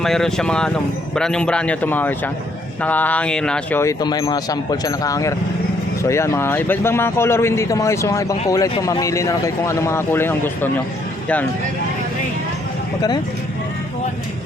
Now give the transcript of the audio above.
Mayroon siya mga ano, brand new ito mga guys ha. Nakahangir na. So ito may mga sample siya nakahangir. So yan, mga iba-ibang mga color win dito mga guys, mga ibang kulay ito, mamili na lang kayo kung ano mga kulay ang gusto nyo. Yan. Magkano yan?